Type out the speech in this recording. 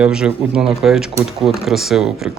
Я вже одну наклеєчку таку от красиву приклеїв.